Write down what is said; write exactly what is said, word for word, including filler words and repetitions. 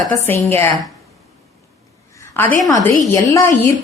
செய்யுங்க. அதே மாதிரி எல்லா ஈர்ப்பு.